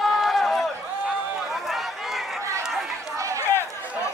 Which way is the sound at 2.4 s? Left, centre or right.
Right.